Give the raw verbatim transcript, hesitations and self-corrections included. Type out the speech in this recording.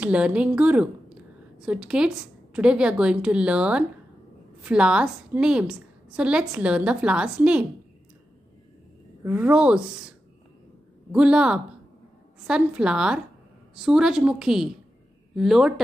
Learning Guru. So kids, today we are going to learn flowers names. So let's learn the flowers name. Rose, Gulab, sunflower, Surajmukhi, lotus.